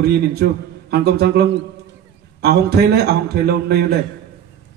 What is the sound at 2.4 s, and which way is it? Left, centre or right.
A man's voice, right.